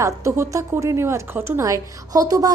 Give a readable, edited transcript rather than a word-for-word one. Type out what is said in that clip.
আত্মহত্যা করে নেওয়ার ঘটনায় হতবাক।